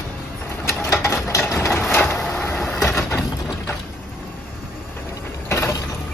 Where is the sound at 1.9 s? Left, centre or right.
Centre.